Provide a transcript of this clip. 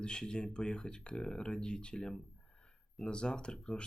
Следующий день поехать к родителям на завтрак, потому что